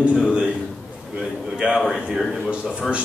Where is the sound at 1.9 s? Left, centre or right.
Centre.